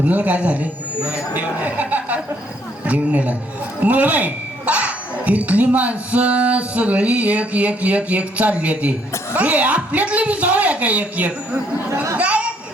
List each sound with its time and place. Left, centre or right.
0.0 s a woman's voice: right
12.1 s chatter: right